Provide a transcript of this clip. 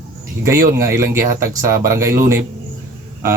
Higayon nga ilang gihatag sa Barangay Lunib.